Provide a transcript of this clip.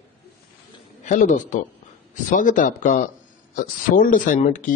Hello दोस्तों, स्वागत है आपका सोल्ड असाइनमेंट की।